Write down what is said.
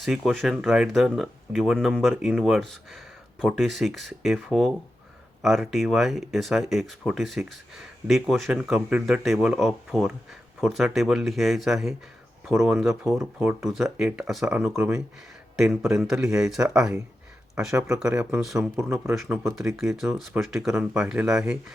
C question, write the given number in words. 46, 46, 46. D question, complete the table of four. फोरचा table लिहायचा आहे. 4 1 जा 4, 4 2 जा 8 असा अनुक्रमे 10पर्यंत लिहायचा आहे. अशा प्रकारे आपण संपूर्ण प्रश्नपत्रिकेचं स्पष्टीकरण पाहिलेलं आहे.